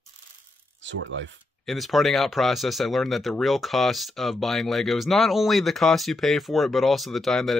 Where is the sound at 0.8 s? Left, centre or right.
Right.